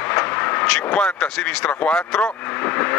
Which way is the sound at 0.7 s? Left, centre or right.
Left.